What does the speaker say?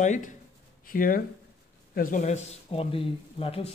Side here, as well as on the lateral.